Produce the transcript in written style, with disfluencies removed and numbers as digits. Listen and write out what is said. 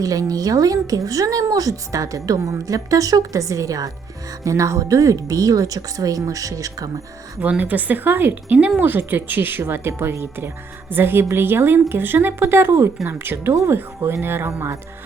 Спиляні ялинки вже не можуть стати домом для пташок та звірят, не нагодують білочок своїми шишками. Вони висихають і не можуть очищувати повітря. Загиблі ялинки вже не подарують нам чудовий хвойний аромат.